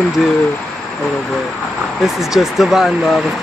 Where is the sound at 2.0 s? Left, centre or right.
Centre.